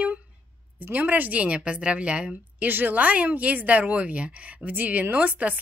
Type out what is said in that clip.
С днем рождения поздравляю и желаем ей здоровья в 90.